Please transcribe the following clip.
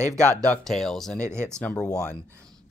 They've got DuckTales, and it hits number 1.